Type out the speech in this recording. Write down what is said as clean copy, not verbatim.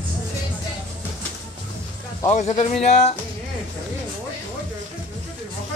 Vamos que se termina.